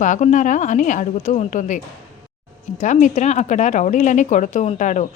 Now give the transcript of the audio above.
బాగున్నారా అని అడుగుతూ ఉంటుంది. ఇంకా మిత్ర అక్కడ రౌడీలని కొడుతూ ఉంటాడు.